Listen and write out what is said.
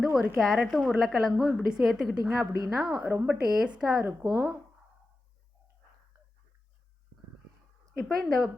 ஒரு கேரட்டும் உருளைக்கிழங்கும் இப்படி சேர்த்துக்கிட்டிங்க அப்படின்னா ரொம்ப டேஸ்ட்டாக இருக்கும். இப்போ இந்த